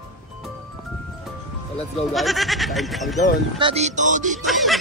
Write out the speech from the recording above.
So let's go guys. Kain pa kami doon. Na dito, dito.